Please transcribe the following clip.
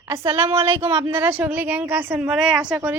আসসালামু আলাইকুম, আপনারা সকলে কেমন আছেন বলে? আশা করি।